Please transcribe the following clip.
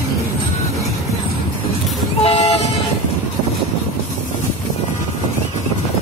(no speech)